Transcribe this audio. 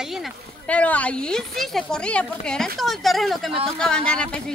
Gallina. Pero allí sí se corría porque era en todo el terreno que me tocaba andar a.